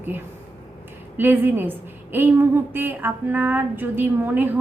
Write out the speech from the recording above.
laziness, এই মুহূর্তে আপনার যদি মনে